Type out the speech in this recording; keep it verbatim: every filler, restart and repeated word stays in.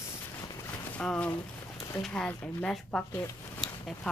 Um, it has a mesh pocket, a pocket.